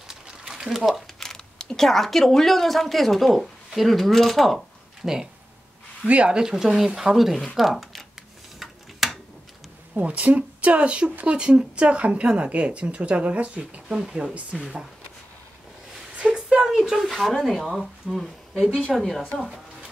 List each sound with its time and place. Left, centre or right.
0.1 s a sound: centre
1.2 s speech: centre
5.0 s speech: centre
6.0 s speech: right
6.5 s speech: centre
8.5 s tick-tock: centre
9.9 s speech: right
16.2 s a sound: centre
16.6 s speech: centre
19.4 s music: centre